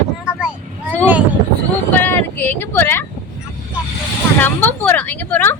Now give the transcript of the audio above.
சூப்பரா இருக்கு. எங்க போற? நம்ம போறோம். எங்க போறோம்?